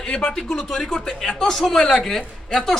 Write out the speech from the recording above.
এই বাটিকগুলো তৈরি করতে এত সময় লাগে, এত।